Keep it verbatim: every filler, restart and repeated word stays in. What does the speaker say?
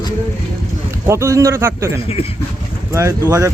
কতদিন ধরে থাকতো এখানে? প্রায় দু হাজার।